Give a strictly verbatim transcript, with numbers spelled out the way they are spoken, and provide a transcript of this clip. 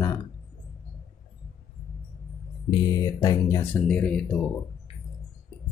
Di tanknya sendiri itu.